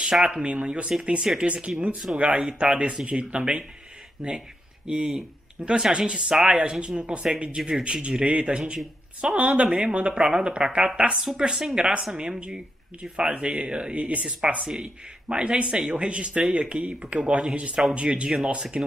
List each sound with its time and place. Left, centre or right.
0.3 s speech: right
4.2 s speech: centre
13.3 s speech: right